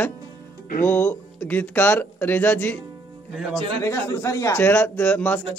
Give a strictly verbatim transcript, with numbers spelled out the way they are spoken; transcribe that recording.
वो गीतकार रेजा जी, चेहरा मास्क।